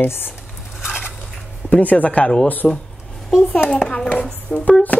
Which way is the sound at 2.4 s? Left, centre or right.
Left.